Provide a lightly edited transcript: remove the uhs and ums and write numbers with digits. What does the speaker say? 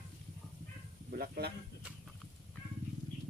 Bulaklak.